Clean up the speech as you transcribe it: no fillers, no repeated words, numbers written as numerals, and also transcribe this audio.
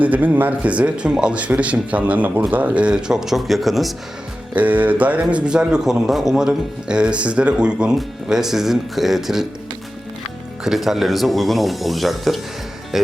Didim'in merkezi, tüm alışveriş imkanlarına burada çok çok yakınız. Dairemiz güzel bir konumda. Umarım sizlere uygun ve sizin kriterlerinize uygun olacaktır.